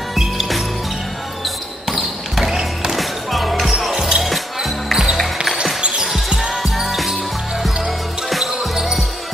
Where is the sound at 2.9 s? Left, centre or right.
Centre.